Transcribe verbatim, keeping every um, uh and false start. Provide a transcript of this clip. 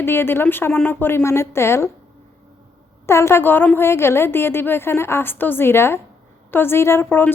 দিয়ে দিলাম সামান্য পরিমাণে তেল। তেলটা গরম হয়ে গেলে দিয়ে দিব এখানে আস্ত জিরা। তো জিরার ফোড়ন।